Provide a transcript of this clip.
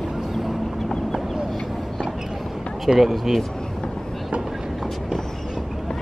Check out this view.